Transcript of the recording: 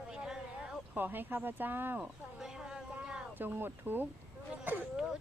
ขอให้ข้าพเจ้า จงหมดทุกข์